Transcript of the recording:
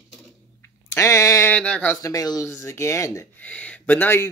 And our custom beta loses again. But now you